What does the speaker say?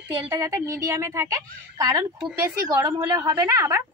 তেলটা যাতে মিডিয়ামে থাকে, কারণ খুব বেশি গরম হলে হবে না, আবার।